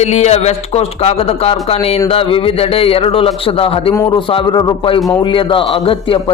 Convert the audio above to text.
ದಾಂಡೇಲಿಯ West coast ಕಾಗದ ಕಾರ್ಖಾನೆಯಿಂದ ವಿವಿಧೆಡೆ 2,13,000 ರೂಪಾಯಿ ಮೌಲ್ಯದ ಅಗತ್ಯ.